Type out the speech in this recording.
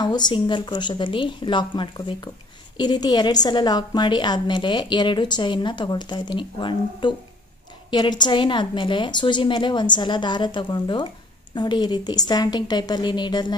ನಾವು single ಕ್ರೋಶದಲ್ಲಿ lock ಮಾಡ್ಕೋಬೇಕು. ಈ ರೀತಿ ಎರಡು ಸಲ ಲಾಕ್ ಮಾಡಿ ಆದಮೇಲೆ ಎರಡು ಚೈನ್ನ ತಗೊಳ್ತಾ ಇದ್ದೀನಿ. 1 2 2 ಚೈನ್ ಆದಮೇಲೆ ಸೂಜಿ ಮೇಲೆ ಒಂದು ಸಲ ದಾರ ತಗೊಂಡು ನೋಡಿ ಈ ರೀತಿ ಸ್ಲ್ಯಾಂಟಿಂಗ್ ಟೈಪಲ್ಲಿ ನೀಡಲ್ನ.